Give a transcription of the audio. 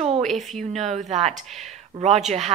Sure if you know that Roger